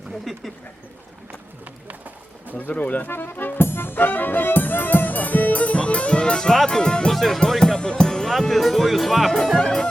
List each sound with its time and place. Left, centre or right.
0.3 s speech: centre
1.9 s music: right
2.6 s speech: left
3.1 s music: left; by 6.6 s centre
6.7 s speech: centre
7.1 s music: centre
9.4 s speech: centre
9.6 s music: left